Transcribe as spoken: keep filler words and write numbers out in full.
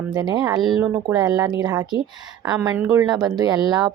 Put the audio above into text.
ನಮ್ಮದೇ. ಅಲ್ಲೂ ಕೂಡ ಎಲ್ಲ ನೀರು ಹಾಕಿ ಆ ಮಣ್ಣುಗಳ್ನ ಬಂದು ಎಲ್ಲ.